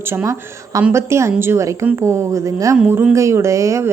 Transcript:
55 வரைக்கும் போகுதுங்க. முருங்கையுடைய.